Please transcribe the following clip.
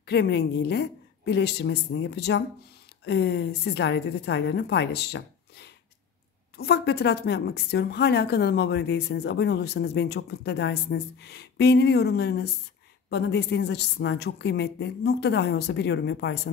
Krem rengiyle birleştirmesini yapacağım. Sizlerle de detaylarını paylaşacağım. Ufak bir hatırlatma yapmak istiyorum. Hala kanalıma abone değilseniz, abone olursanız beni çok mutlu edersiniz. Beğeni ve yorumlarınız bana desteğiniz açısından çok kıymetli. Nokta dahi olsa bir yorum yaparsanız.